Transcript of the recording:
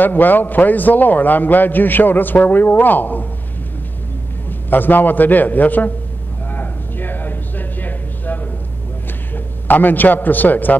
Well, praise the Lord. I'm glad you showed us where we were wrong. That's not what they did. Yes, sir? You said chapter 7. I'm in chapter 6. I